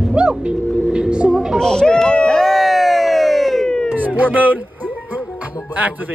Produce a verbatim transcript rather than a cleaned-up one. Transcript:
Woo! Hey! Sport mode, activate.